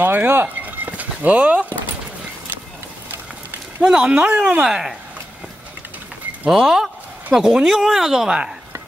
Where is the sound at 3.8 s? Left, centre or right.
Centre.